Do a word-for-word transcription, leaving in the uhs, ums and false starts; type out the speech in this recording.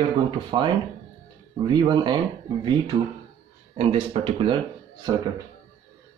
We are going to find V one and V two in this particular circuit.